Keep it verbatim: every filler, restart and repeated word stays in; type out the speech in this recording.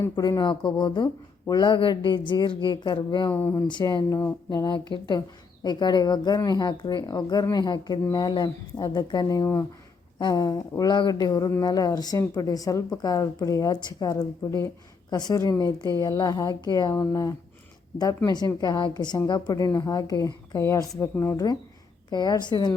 ಪುಡಿನೂ ಹಾಕ್ಕೋಬೋದು. ಉಳ್ಳಾಗಡ್ಡಿ, ಜೀರಿಗೆ, ಕರಿಬೇವು, ಹುಣಸೆಹಣ್ಣು ನೆನೆಹಾಕಿಟ್ಟು ಈ ಕಡೆ ಒಗ್ಗರಣೆ ಹಾಕಿರಿ. ಒಗ್ಗರಣೆ ಹಾಕಿದ ಮೇಲೆ ಅದಕ್ಕೆ ನೀವು ಉಳ್ಳಾಗಡ್ಡಿ ಹುರಿದ ಮೇಲೆ ಅರ್ಶಿಣ ಪುಡಿ, ಸ್ವಲ್ಪ ಖಾರದ ಪುಡಿ, ಅಚ್ಚ ಖಾರದ ಪುಡಿ, ಕಸೂರಿ ಮೇಥಿ ಎಲ್ಲ ಹಾಕಿ ಅವನ್ನ ದಪ್ಪ ಮೆಣಸಿನ್ಕಾಯಿ ಹಾಕಿ, ಶೇಂಗಾ ಪುಡಿನೂ ಹಾಕಿ ಕೈಯಾಡಿಸ್ಬೇಕು ನೋಡಿರಿ. ಕೈಯಾಡ್ಸಿದ.